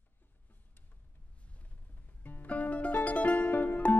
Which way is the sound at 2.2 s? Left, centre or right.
Left.